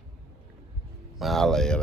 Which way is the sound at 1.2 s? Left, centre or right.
Centre.